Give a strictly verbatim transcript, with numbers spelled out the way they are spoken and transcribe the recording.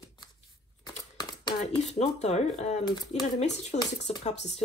Uh, if not, though, um, you know, the message for the Six of Cups is still